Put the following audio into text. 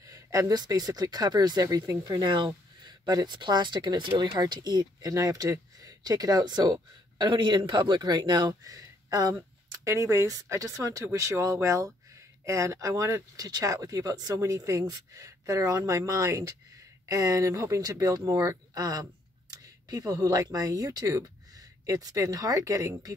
And this basically covers everything for now, but it's plastic and it's really hard to eat, and I have to take it out, so I don't eat in public right now. Anyways, I just want to wish you all well, and I wanted to chat with you about so many things that are on my mind, and I'm hoping to build more people who like my YouTube. It's been hard getting people.